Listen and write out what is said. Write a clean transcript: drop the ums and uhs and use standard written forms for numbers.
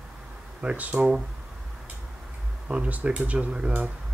like so. I'll just take it just like that.